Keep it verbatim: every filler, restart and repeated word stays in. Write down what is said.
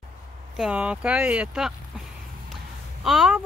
Так, а это... А